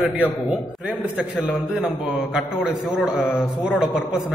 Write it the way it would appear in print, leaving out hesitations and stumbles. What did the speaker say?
போகும். ஃப்ரேம்டு ஸ்ட்ரக்சர்ல வந்து நம்ம கட்டோட சுவரோட பர்பஸ்.